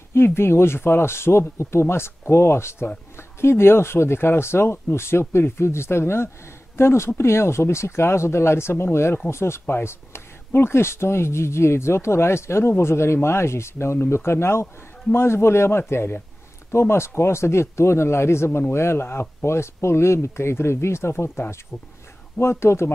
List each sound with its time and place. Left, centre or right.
0.1 s speech: left